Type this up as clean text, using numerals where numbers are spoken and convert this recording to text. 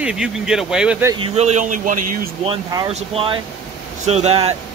If you can get away with it, you really only want to use one power supply so that